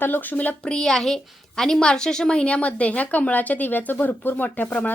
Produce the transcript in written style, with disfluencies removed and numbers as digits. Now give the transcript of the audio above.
लक्ष्मीला प्रिय आहे आणि मार्गशीर्ष महिन्यामध्ये ह्या कमळाच्या दिव्याचं भरपूर मोठ्या प्रमाणात.